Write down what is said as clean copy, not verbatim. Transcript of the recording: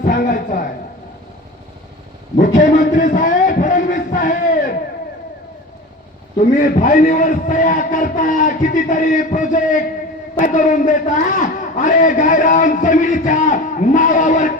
सांगायचं आहे, मुख्यमंत्री साहेब, फडणवीस साहेब, तुम्ही फायलीवर सह्या करता, कितीतरी प्रोजेक्ट करून देता. अरे, गायरान जमिनीच्या नावावर.